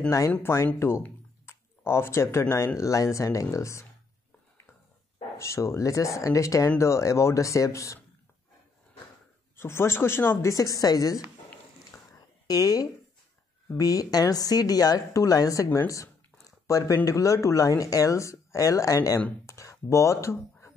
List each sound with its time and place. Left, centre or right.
0.4 s speech: left
1.4 s typing: left
2.5 s speech: left
5.4 s speech: left
9.6 s speech: left
10.4 s a woman's voice: left
12.1 s a sound: left
13.7 s a woman's voice: left